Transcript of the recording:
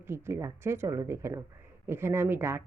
কী কী লাগছে চলো দেখে নাও। এখানে আমি ডাঁট।